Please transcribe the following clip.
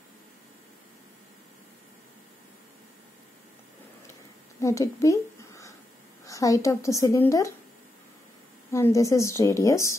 Let it be height of the cylinder and this is radius.